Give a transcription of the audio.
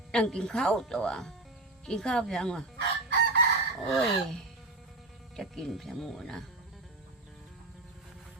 นั่งกินข้าวตัว กินข้าวเพียงวะ โอ้ย จะกินเพียงหมูนะ